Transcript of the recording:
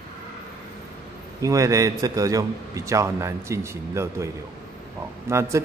因为呢，这个就比较难进行热对流。哦，那这。